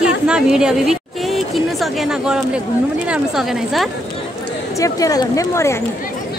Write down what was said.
इतना भिड है अभी भी, केही किन्नु सकेन, गरमले घुम्नु पनि राम्रो सकेन है सर। चेप्टेर झन्डै मऱ्यो हामी।